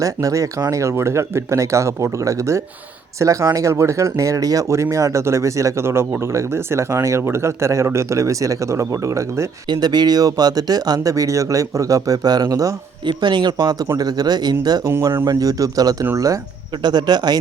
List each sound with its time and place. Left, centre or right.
0.0 s speech: right
9.6 s speech: right
13.1 s speech: right
16.8 s speech: right